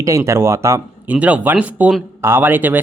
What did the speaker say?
Heat అయిన తర్వాత ఇందులో 1 స్పూన్ ఆవాలైతే.